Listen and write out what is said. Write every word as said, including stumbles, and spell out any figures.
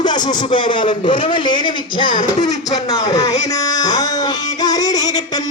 చేసుకోవాలండి. గురువు లేని విద్య గుడ్డి విద్య అన్నారు. నాయనా, ఈ గారిడి.